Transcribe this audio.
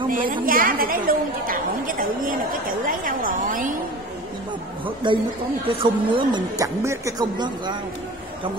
Nè, thánh giá ta lấy luôn cho trọn chứ tự nhiên là cái chữ lấy đâu rồi. Nhưng mà đây nó có một cái khung nữa, mình chẳng biết cái khung đó làm sao. Trong.